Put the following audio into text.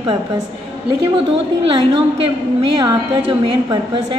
Purpose, लेकिन वो दो तीन लाइनों के में आपका जो मेन पर्पस है।